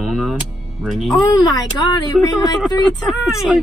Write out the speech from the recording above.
Phone on? Ringing? Oh my god, it rang like 3 times.